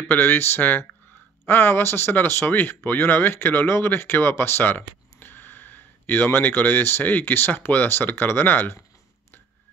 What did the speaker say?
Le dice: ah, vas a ser arzobispo, y una vez que lo logres, ¿qué va a pasar? Y Doménico le dice: y quizás pueda ser cardenal.